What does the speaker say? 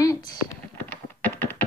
It.